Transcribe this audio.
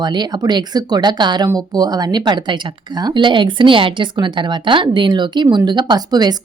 అప్పుడు ఎగ్స్ కూడా కారం, ఉప్పు అవన్నీ పడతాయి చక్కగా. ఇలా ఎగ్స్ ని యాడ్ చేసుకున్న తర్వాత దీనిలోకి ముందుగా పసుపు వేసుకోవాలి.